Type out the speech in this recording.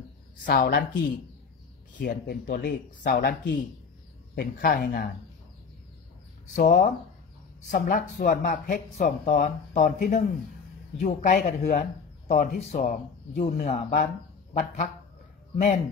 20 ລ້ານກີບ, ຂຽນເປັນຕົວເລກ 20 ລ້ານກີບ ເປັນຄ່າແຮງງານ. ສອງ ສຳລັບສວນໝາກເຜັກສອງຕອນ, ຕອນທີໜຶ່ງຢູ່ໃກ້ກັບເຮືອນ, ຕອນທີສອງຢູ່ເໜືອບ້ານພັກ ແມ່ນ